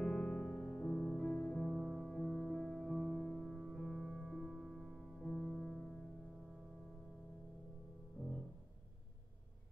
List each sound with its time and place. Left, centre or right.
0.0 s music: centre
1.2 s music: centre
1.7 s music: centre